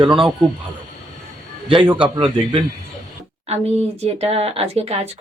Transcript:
পরিচালনাও খুব ভালো। যাই হোক, আপনারা দেখবেন। আমি যেটা আজকে কাজ।